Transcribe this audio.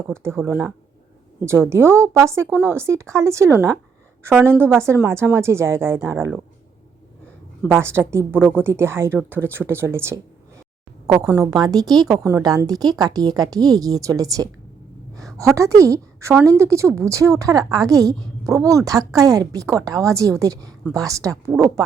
করতে হলো না। যদিও বাসে কোনো সিট খালি ছিল না। স্বর্ণেন্দু বাসের মাঝামাঝি জায়গায় দাঁড়ালো। বাসটা তীব্র গতিতে হাইরোড ধরে ছুটে চলেছে। কখনো বাঁদিকে কখনো ডান দিকে কাটিয়ে কাটিয়ে এগিয়ে চলেছে। হঠাৎই স্বর্ণেন্দু কিছু বুঝে ওঠার আগেই প্রবল ধাক্কায় আর বিকট আওয়াজে ওদের বাসটা পুরো।